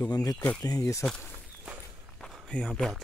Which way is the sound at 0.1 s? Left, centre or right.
Left.